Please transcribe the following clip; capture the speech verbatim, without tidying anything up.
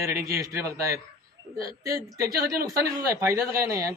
रिडिंगची history बघतायत. ते त्यांच्यासाठी नुकसानीच आहे, फायद्याचं काही नाही. आणि.